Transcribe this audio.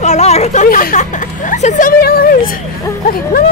Alarm. Cecilia Alarms. Okay, no.